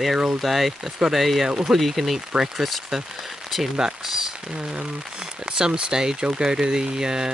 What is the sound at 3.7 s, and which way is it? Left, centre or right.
Speech, centre.